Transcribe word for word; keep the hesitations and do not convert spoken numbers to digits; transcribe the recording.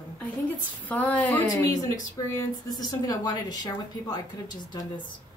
I think it's fun. Food to me is an experience. This is something I wanted to share with people. I could have just done this.